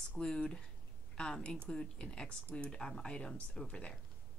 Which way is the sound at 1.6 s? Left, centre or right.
Centre.